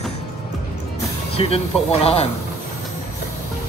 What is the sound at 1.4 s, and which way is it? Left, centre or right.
Speech, centre.